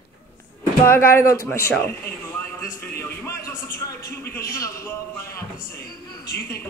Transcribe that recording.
But I gotta go to my show. And like this video. You might as well subscribe too because you're gonna love what I have to say. Do you think